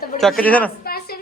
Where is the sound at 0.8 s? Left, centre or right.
Left.